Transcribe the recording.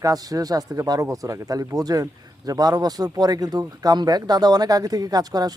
কাজ শেষ আজ থেকে 12 বছর আগে। তাহলে বোঝেন যে 12 বছর পরে কিন্তু কাম ব্যাক। দাদা অনেক আগে থেকে কাজ করা।